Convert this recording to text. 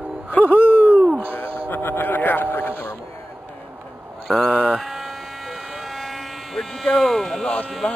Woohoo! Yeah. Where'd you go? I lost it.